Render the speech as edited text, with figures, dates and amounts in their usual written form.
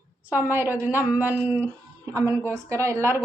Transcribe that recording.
So ಅಮ್ಮ ಇರೋದ್ರಿಂದ ಅಮ್ಮನಿಗೋಸ್ಕರ ಎಲ್ಲರಿಗೂ.